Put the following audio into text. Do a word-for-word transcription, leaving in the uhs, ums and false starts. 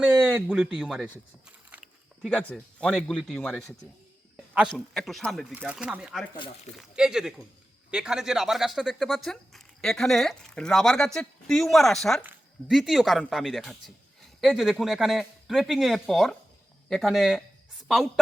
অনেকগুলি টিউমার এসেছে, ঠিক আছে, অনেকগুলি টিউমার এসেছে। আসুন একটু সামনের দিকে আসুন, আমি আরেকটা গাছ দেখাচ্ছি। এই যে দেখুন, এখানে যে রাবার গাছটা দেখতে পাচ্ছেন, এখানে রাবার গাছের টিউমার আসার দ্বিতীয় কারণটা আমি দেখাচ্ছি। এই যে দেখুন, এখানে ট্রেপিংয়ের পর এখানে স্পাউটটা।